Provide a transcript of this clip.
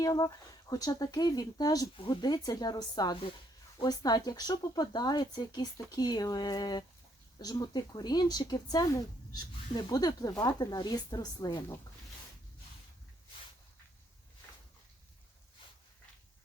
Хоча такий він теж годиться для розсади. Ось навіть якщо попадаються якісь такі жмути корінчиків, це не буде впливати на ріст рослинок.